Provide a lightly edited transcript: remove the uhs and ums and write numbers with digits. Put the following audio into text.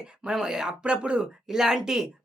మనం అప్పుడప్పుడు ఇలాంటి.